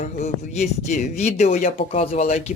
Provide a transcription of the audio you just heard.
Є відео, я показувала, які.